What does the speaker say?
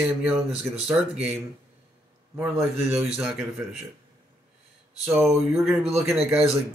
Sam Young is going to start the game. More than likely, though, he's not going to finish it. So you're going to be looking at guys like